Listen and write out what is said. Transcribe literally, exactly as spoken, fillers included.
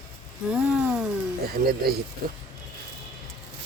হুম। এখানে দেখি তো।